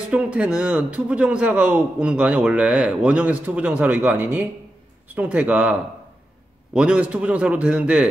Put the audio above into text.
수동태는 to부정사가 오는 거 아니야, 원래. 원형에서 to부정사로 이거 아니니? 수동태가 원형에서 to부정사로 되는데.